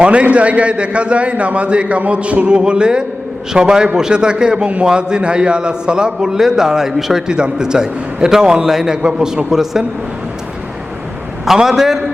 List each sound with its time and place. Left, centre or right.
0.0 s a man's voice: right
11.4 s a man's voice: centre